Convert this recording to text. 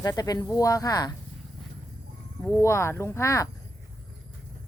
ก็จะเป็นวัวค่ะ วัวลุงภาพ